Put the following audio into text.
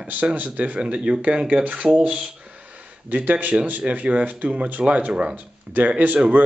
Sensitive, and you can get false detections if you have too much light around. There is a